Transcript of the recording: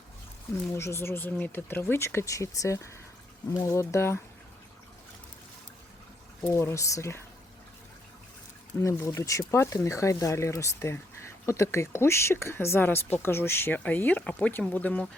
Не можу зрозуміти, травичка чи це молода поросль. Не буду чіпати, нехай далі росте. Отакий кущик. Зараз покажу ще аїр, а потім будемо.